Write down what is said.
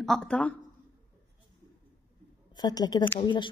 اقطع فتله كده طويلة.